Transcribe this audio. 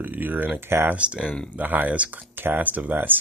You're in a caste, and the highest caste of that